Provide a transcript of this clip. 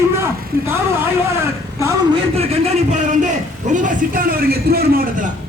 காவல் ஆய்வாளர், காவல் உயர்தர கண்காணிப்பாளர் வந்து ரொம்ப சிட்டானவருங்க திருவாரூர் மாவட்டத்தில்.